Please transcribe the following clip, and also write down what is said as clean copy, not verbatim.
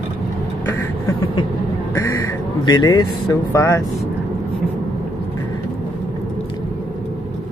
Bilis, so fast.